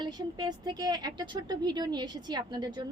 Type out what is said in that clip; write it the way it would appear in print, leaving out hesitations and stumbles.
Collection page থেকে একটা ছোট্ট ভিডিও নিয়ে এসেছি আপনাদের জন্য।